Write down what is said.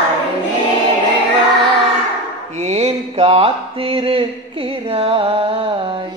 ஏன் காத்திருக்கிறாய்?